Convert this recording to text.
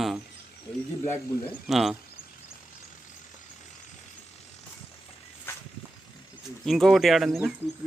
ఇది బ్లాక్ బుల్లే. ఇంకొకటి ఏడుంది? 2-3.